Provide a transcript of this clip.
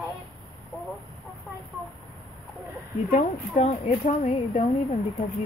You don't, you tell me, you don't even, because you.